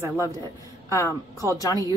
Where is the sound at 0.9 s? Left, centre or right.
Centre.